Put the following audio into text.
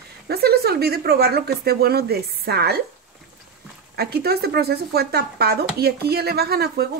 No se les olvide probar lo que esté bueno de sal. Aquí todo este proceso fue tapado y aquí ya le bajan a fuego.